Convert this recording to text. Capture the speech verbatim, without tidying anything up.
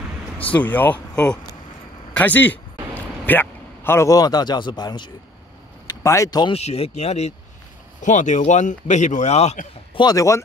水哦，好，开始，啪！Hello，各位大家好，我是白同学。白同学今日看到阮欲翕落啊，看到阮。